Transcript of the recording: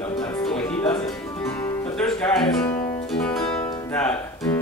That's the way he does it. But there's guys that